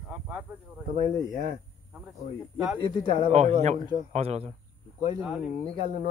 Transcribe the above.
तपाईँले यहाँ यति टाढाबाट गर्नुहुन्छ? हजुर हजुर। कहिले निकाल्नु।